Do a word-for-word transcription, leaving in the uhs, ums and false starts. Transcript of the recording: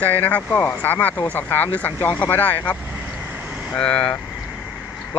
ใจนะครับ ก็สามารถโทรสอบถามหรือสั่งจองเข้ามาได้ครับ เอ่อ